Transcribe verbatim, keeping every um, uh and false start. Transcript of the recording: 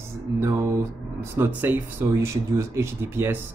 no, it's not safe, so you should use H T T P S.